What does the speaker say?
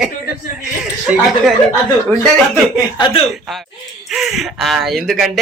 ఉంటది. అదు. ఎందుకంటే.